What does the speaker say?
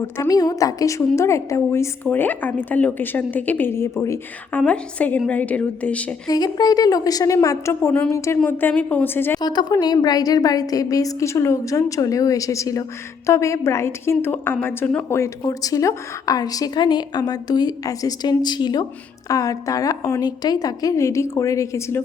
আমিও তাকে সুন্দর একটা উইশ করে আমি তার লোকেশান থেকে বেরিয়ে পড়ি আমার সেকেন্ড ব্রাইডের উদ্দেশ্যে। সেকেন্ড ব্রাইডের লোকেশানে মাত্র 15 মিনিটের মধ্যে আমি পৌঁছে যাই। ততক্ষণে ব্রাইডের বাড়িতে বেশ কিছু লোকজন চলেও এসেছিল, তবে ব্রাইড কিন্তু আমার জন্য ওয়েট করছিল। আর সেখানে আমার দুই অ্যাসিস্ট্যান্ট ছিল, আর তারা অনেকটাই তাকে রেডি করে রেখেছিল।